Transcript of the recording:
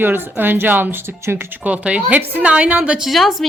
Önce almıştık çünkü çikolatayı. Hepsini aynı anda açacağız mı?